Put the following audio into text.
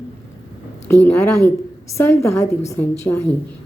येणार आहेत. सहल 10 दिवसांची आहे.